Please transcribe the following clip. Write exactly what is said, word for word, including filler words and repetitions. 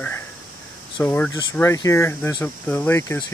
So we're just right here. There's a, the lake is here.